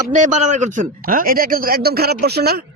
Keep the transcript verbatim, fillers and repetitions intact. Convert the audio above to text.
আপনি বাড়াবাড়ি করছেন। হ্যাঁ? এটা একদম- একদম খারাপ প্রশ্ন না?